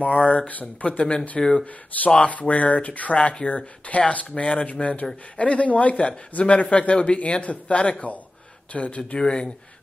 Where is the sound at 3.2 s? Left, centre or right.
Left.